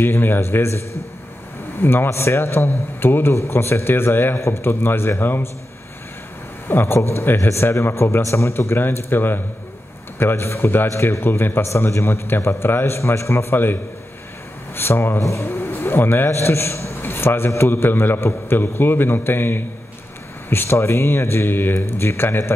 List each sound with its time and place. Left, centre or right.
0.0 s a man's voice: left
6.7 s a man's voice: left
14.8 s a man's voice: left